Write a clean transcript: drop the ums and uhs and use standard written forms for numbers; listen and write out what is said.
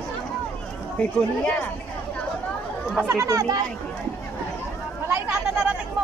Begonia. Kembang begonia iki. Malayo na ata narating mo.